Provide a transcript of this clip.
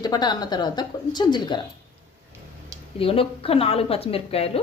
చిటపట అన్న తర్వాత కొంచెం జీలకర్ర, ఇదిగోండి ఒక్క 4 పచ్చిమిరపకాయలు.